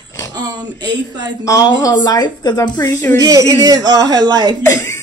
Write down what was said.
A5 All her life, because I'm pretty sure. Yeah, it is all her life.